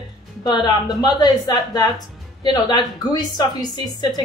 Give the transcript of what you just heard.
But the mother is that you know, that gooey stuff you see sitting.